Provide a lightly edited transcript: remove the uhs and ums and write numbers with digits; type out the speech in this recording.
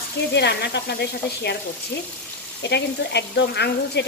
আজকে যে রান্নাটা আপনাদের সাথে শেয়ার করছি এটা কিন্তু একদম আঙ্গুল চেটে।